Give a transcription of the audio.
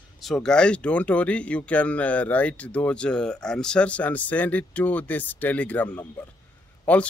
So guys, don't worry, you can write those answers and send it to this Telegram number. Also.